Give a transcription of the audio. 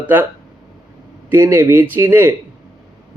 હતા. તેને વેચીને.